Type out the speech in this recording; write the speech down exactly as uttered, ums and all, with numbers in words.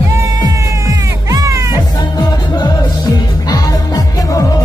세상 모든 것이 아름답게.